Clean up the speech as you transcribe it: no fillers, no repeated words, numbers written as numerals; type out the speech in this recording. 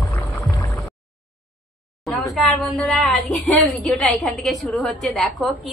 নমস্কার বন্ধুরা, আজকে ভিডিওটা এখান থেকে শুরু হচ্ছে। দেখো কি।